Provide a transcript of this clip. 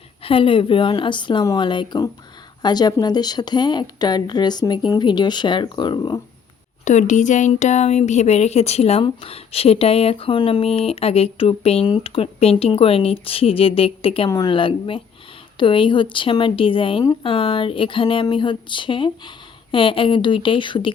Hello everyone, আসসালামু আলাইকুম। আজ আপনাদের সাথে একটা dress making video share করব। তো ডিজাইনটা আমি ভেবে রেখেছিলাম, সেটাই এখন আমি আগে একটু পেন্টিং করে নিচ্ছি যে দেখতে কেমন লাগবে। তো এই হচ্ছে আমার ডিজাইন। আর এখানে আমি হচ্ছে দুইটাই সুতি।